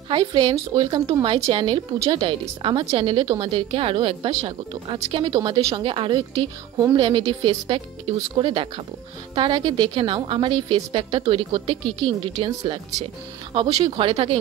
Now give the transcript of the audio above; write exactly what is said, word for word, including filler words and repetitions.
Hi friends, welcome to my channel Puja Diaries. আমার চ্যানেলে তোমাদেরকে আরও একবার স্বাগত। আজকে আমি তোমাদের সঙ্গে আরও একটি home remedy face pack use করে দেখাবো। তার আগে দেখে নাও আমার এই ফেস প্যাকটা তৈরি করতে কী কী ইনগ্রিডিয়েন্টস লাগছে। অবশ্যই ঘরে থাকা।